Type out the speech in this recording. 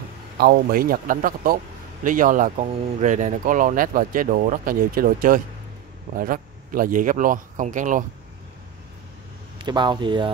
Âu, Mỹ, Nhật đánh rất là tốt. Lý do là con rề này nó có loa nét và chế độ rất là nhiều chế độ chơi và rất là dễ ghép loa, không kén loa. Cái bao thì.